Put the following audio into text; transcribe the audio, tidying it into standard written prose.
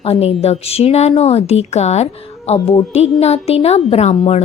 અને દક્ષિણાનો અધિકાર અબોટી જ્ઞાતિના બ્રાહ્મણો.